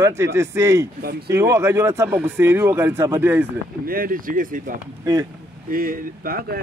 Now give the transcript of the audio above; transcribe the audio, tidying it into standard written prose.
Tete sei iwe wakanyora tsamba kuseri, iwe wakati tsamba ndeyaIsrael? Mira ndijekese ipapo. Paaka.